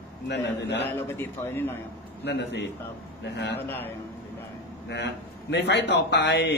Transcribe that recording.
นั่นน่ะสินะ เราไปติดถอยนิดหน่อยครับ นั่นน่ะสิ ครับ นะฮะ ก็ได้ครับได้ นะในไฟต์ต่อไป